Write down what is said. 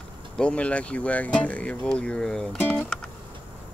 Roll me like you roll your.